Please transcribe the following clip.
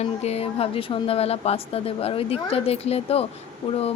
ভাবছি সন্ধ্যাবেলা পাস্তা দেবো। আর ওই দিকটা দেখলে তো পুরো।